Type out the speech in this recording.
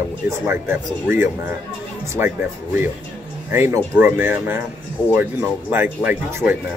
It's like that for real, man. It's like that for real. Ain't no bruh, man. Or, you know, like Detroit, man.